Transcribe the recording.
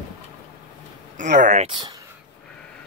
Alright.